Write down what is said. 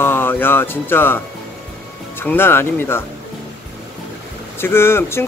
야, 진짜 장난 아닙니다. 지금 친구.